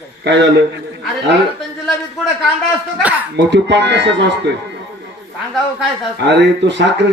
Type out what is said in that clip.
काय झालं? अरे, लाडूत आणि जिलेबीत कुठं कांदा असतो का? मग तो पाक कशाचा असतोय? सांगावं काय असतो? अरे, तो साखर.